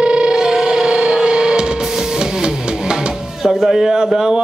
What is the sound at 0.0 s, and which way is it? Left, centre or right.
Music, right.